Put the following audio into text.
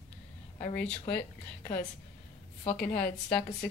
I rage quit because fucking had stack of